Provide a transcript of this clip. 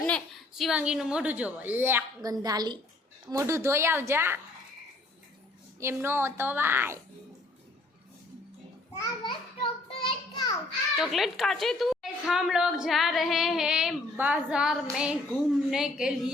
ને શિવાંગીનું મોઢું જોવો, લેક ગંધાલી, મોઢું ધોઈ આવજા, એમ નો તવાય. ચોકલેટ કાચે તું. हम लोग जा रहे हैं बाजार में घूमने के लिए.